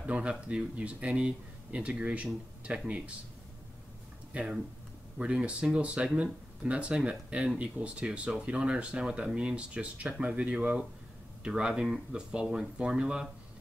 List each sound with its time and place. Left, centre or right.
0.0 s speech: centre
4.3 s speech: centre